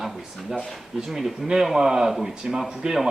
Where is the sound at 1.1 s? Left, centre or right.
Centre.